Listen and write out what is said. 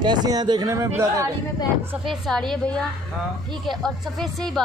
कैसी हैं देखने में? सफेद साड़ी है भैया। हाँ। ठीक है, और सफेद से ही।